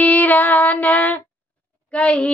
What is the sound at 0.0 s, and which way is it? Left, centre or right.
Female singing, left.